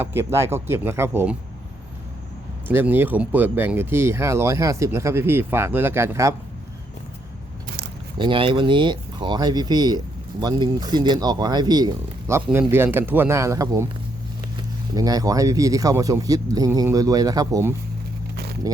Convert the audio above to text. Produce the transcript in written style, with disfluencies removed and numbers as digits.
เก็บได้ก็เก็บนะครับผม เล่มนี้ผมเปิดแบ่งอยู่ที่ 550 นะครับพี่ๆฝากด้วยละกันครับ ยังไงวันนี้ขอให้พี่ๆวันหนึ่งสิ้นเดือนออกขอให้พี่รับเงินเดือนกันทั่วหน้านะครับผม ยังไงขอให้พี่ๆที่เข้ามาชมคลิปเฮงๆรวยๆนะครับผม